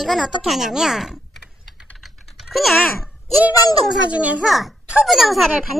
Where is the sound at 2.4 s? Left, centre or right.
Centre.